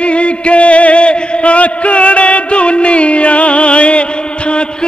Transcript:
কে আঁকড়ে দুনিয়ায় থাক।